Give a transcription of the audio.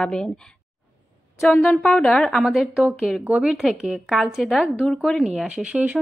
পাবেন। চন্দন পাউডার আমাদের ত্বকের গভীর থেকে কালচে দাগ দূর করে নিয়ে আসে, সেই।